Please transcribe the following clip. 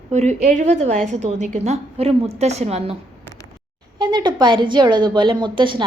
ഒരു 70 വയസ്സ് തോന്നിക്കുന്ന ഒരു മുത്തശ്ശൻ വന്നു. എന്നിട്ട് പരിചയമുള്ളതുപോലെ മുത്തശ്ശൻ.